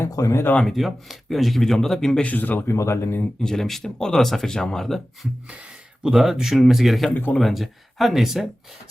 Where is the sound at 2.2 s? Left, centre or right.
Left.